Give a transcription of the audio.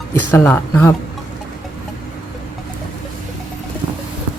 อิสระนะครับ